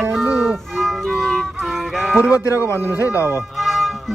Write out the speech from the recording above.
पूर्वतिरको भनिदिनुहोस् है ल अब।